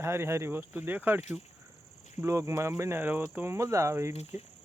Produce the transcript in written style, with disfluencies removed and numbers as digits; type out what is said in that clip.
સારી સારી વસ્તુ દેખાડશું. બ્લોગમાં બન્યા રહો તો મજા આવે એમ કે.